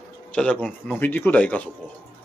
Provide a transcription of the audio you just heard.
チャチャ君、飲みにくないか、そこ。